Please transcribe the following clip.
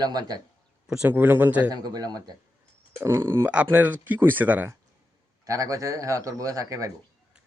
পঞ্চায়েত। পশ্চিম কপিলং পঞ্চায়েত। পশ্চিম কপিলং পঞ্চায়েত। আপনার কি কইছে তারা? তারা কইছে, হ্যাঁ, তোর বউয়ে চাকরি পাইব।